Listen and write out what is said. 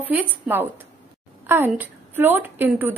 His mouth and flowed into.